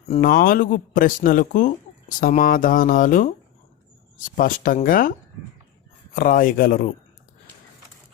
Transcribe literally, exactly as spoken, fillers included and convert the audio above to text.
నాలుగు ప్రశ్నలకు సమాధానాలు స్పష్టంగా రాయగలరు.